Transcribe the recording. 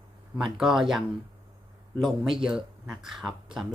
มันก็ยัง ลงไม่เยอะนะครับสำหรับ